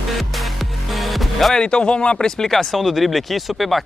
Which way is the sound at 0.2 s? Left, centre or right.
Centre.